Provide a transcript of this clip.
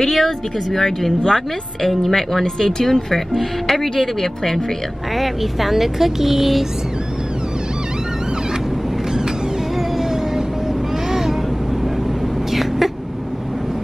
Videos because we are doing Vlogmas and you might want to stay tuned for every day that we have planned for you. All right, we found the cookies.